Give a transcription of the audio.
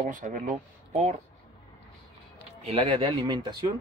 Vamos a verlo por el área de alimentación.